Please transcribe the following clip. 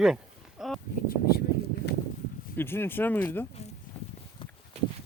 Yok. İçim içime geliyor. İçin içine mi girdi?